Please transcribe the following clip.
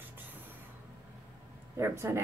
They're upside down.